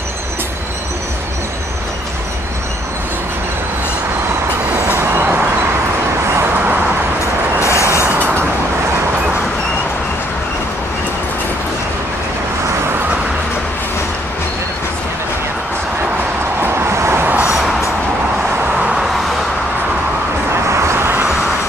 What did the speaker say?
Then if we stand at the end of the cement.